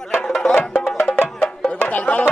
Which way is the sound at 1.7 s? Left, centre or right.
Left.